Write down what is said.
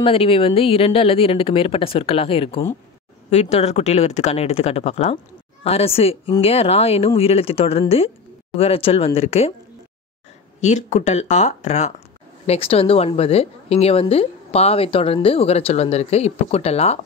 மாதிரி இவை வந்து இரண்டு அல்லது இரண்டுக்கு மேற்பட்ட சொற்களாக இருக்கும். உயிர்த்தொடர் குற்றியலுகரத்துக்கான எடுத்துக்காட்டு பார்க்கலாம். அரசு, இங்கே ரா எனும் உயிரெழுத்தை தொடர்ந்து உகரச்சொல் வந்திருக்கு. இர் குட்டல் ஆ ரா. நெக்ஸ்ட் வந்து 9, இங்கே வந்து பாவை தொடர்ந்து உகரச்சொல் வந்திருக்கு. இப்பு குட்டல் ஆ.